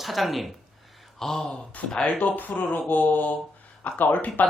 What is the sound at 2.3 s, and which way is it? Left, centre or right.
Speech, left.